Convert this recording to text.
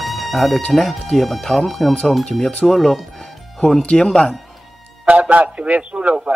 ដូច្នេះជាបឋមខ្ញុំសូមជម្រាបសួរលោកហ៊ុនជាមបាទ។ បាទ ជម្រាបសួរលោក។